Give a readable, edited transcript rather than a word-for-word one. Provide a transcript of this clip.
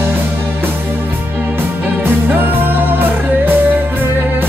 El que no regresa.